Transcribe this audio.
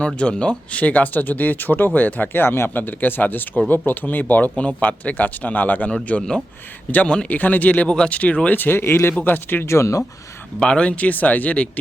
জন্য সেই গাছটা যদি ছোট হয়ে থাকে, আমি আপনাদেরকে সাজেস্ট করব প্রথমেই বড় কোনো পাত্রে গাছটা না লাগানোর জন্য। যেমন এখানে যে লেবু গাছটি রয়েছে, এই লেবু গাছটির জন্য 12 ইঞ্চি সাইজের একটি